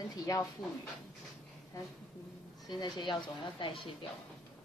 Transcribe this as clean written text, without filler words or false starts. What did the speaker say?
身体要复原，他吃那些药总要代谢掉。